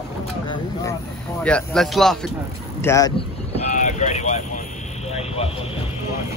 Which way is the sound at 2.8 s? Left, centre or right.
Centre.